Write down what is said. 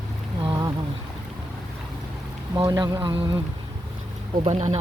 Mao nang ang uban ana.